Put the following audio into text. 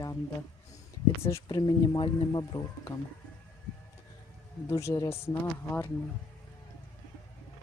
Троянда. І це ж при мінімальним обробкам. Дуже рясна, гарна.